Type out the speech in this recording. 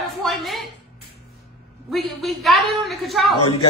Appointment. We got it under control. Oh, you got.